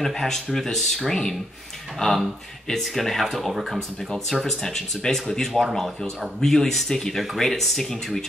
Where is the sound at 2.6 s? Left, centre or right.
Centre.